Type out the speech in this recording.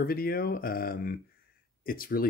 Video. It's really